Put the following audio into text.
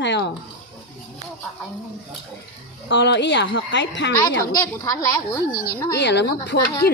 Os los ib yam ho qaib phaa ib yam, lawv muab phua kiag.